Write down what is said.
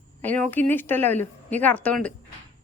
അതിന് നോക്കി ഇന്നെ ഇഷ്ടമല്ല നീ കറുത്തോണ്ട്.